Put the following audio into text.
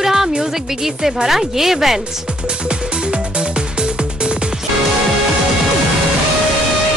रहा म्यूजिक बिगी से भरा ये इवेंट।